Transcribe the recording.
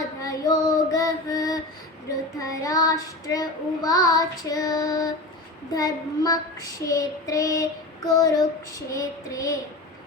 योगः। धृतराष्ट्र उवाच। धर्मक्षेत्रे कुरुक्षेत्रे।